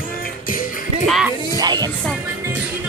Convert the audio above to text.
Ah, gotta get some.